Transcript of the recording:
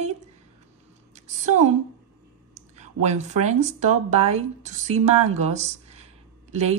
Soon, when friends stopped by to see mangoes late.